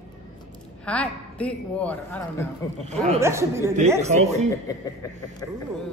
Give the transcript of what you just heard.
Hot, thick water. I don't know. Ooh, that should be the Thick next coffee? One. Ooh.